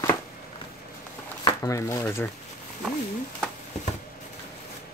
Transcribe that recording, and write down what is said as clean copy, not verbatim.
How many more is there? Mm.